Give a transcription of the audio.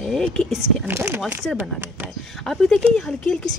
कि इसके अंदर मॉइस्चर बना रहता है। आप ये देखिए, ये हल्की हल्की सी।